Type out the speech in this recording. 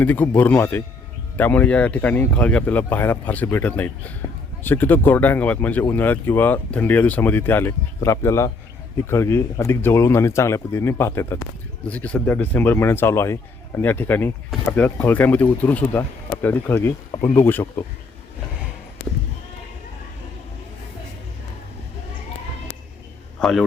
नदी खूप भरून वाहते, त्यामुळे या ठिकाणी खळगे आपल्याला पाहायला फारसे भेटत नाहीत. शक्यतो कोरड्या हंगामात म्हणजे उन्हाळ्यात किंवा थंडी या दिवसामध्ये ते आले तर आपल्याला ही खळगी अधिक जवळून आणि चांगल्या पद्धतीने पाहता येतात. जसे की सध्या डिसेंबर महिना चालू आहे आणि या ठिकाणी आपल्याला खळग्यामध्ये उतरूनसुद्धा आपल्याला ती खळगी आपण बघू शकतो. हॉलिवूड.